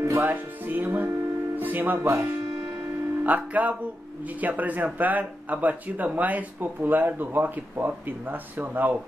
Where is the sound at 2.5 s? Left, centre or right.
Centre.